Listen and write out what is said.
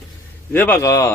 레바가.